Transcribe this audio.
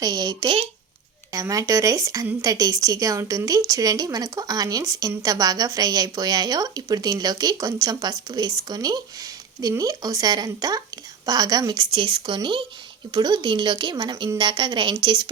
Fry అయితే tomato rice అంత టేస్టీగా ఉంటుంది. చూడండి, మనకు ఆనియన్స్ ఎంత బాగా ఫ్రై అయిపోయాయో. ఇప్పుడు దీనిలోకి కొంచెం పసుపు వేసుకొని దీన్ని ఒకసారి అంతా ఇలా బాగా మిక్స్ చేసుకొని ఇప్పుడు దీనిలోకి మనం ఇందాక గ్రైండ్ చేసి